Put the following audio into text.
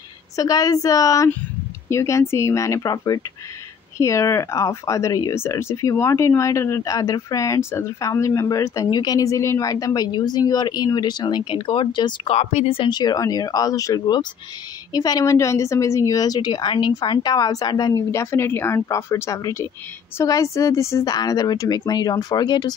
So guys, you can see many profit here of other users. If you want to invite other friends, other family members, then you can easily invite them by using your invitation link and code. Just copy this and share on your all social groups. If anyone joins this amazing USDT earning Fanta website, then you definitely earn profits every day. So guys, this is the another way to make money. Don't forget to